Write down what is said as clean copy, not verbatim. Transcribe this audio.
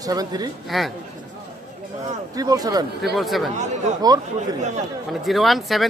73। হ্যাঁ। 777। 777। 2423। মানে 017।